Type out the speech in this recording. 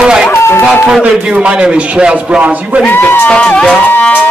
Alright, without further ado, my name is Chaz Bronze. You ready to get fucking down?